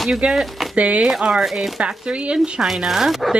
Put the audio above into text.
You get. They are a factory in China.